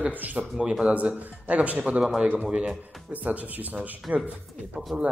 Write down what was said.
Jak Krzysztof mówi parę razy, jak wam się nie podoba mojego mówienie, wystarczy wcisnąć mute i po problemie.